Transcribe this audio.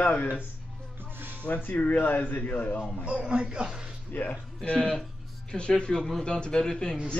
Obvious. Once you realize it, you're like, oh my god. Oh my god. Yeah. Yeah. Chris Redfield moved on to better things.